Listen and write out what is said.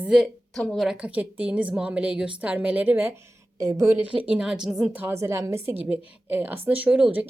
Size tam olarak hak ettiğiniz muameleyi göstermeleri ve böylelikle inancınızın tazelenmesi gibi. Aslında şöyle olacak.